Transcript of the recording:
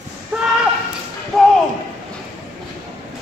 Go!